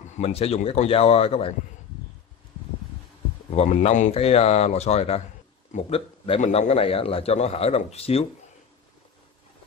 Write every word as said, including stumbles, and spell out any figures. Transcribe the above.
Mình sẽ dùng cái con dao các bạn, và mình nong cái lò xo này ra. Mục đích để mình nong cái này là cho nó hở ra một chút xíu.